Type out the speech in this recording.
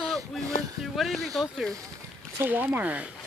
We went through, what did we go through? To Walmart.